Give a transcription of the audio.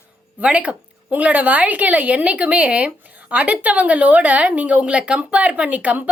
வணக்கம். உங்களோட வாழ்க்கையில என்னைக்குமே அடுத்தவங்களோட நீங்க உங்களை கம்பேர் பண்ணி.